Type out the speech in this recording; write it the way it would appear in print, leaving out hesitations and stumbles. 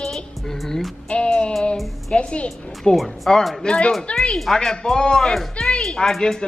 And that's it. 4. All right, let's do it. 3. I got 4. That's 3. I guess the